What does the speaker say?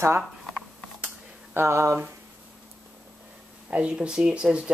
Top. As you can see, it says